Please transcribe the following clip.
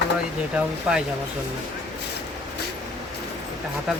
যেটা হবে পায়জামার জন্য, এটা হাতার।